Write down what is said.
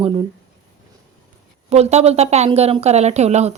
म्हणून. बोलता बोलता पॅन गरम करायला ठेवला होता.